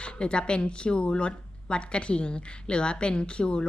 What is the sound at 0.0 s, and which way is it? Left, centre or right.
A woman's voice, left.